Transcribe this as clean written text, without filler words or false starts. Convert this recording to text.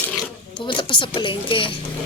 Pumunta pa sa palengke.